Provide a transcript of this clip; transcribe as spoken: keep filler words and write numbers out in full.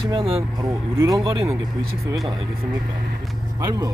치면은 바로 으르렁거리는 게 브이식스 왜건 아니겠습니까? 밟으면.